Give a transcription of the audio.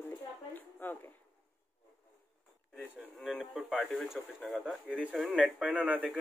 Okay. ఇది నేను ఇప్పుడు పార్టీ వేర్ చూపించిన కదా, ఇది చూడండి నెట్ పైన నా దగ్గర.